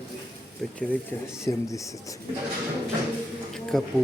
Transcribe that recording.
Печериця 70. Капуста.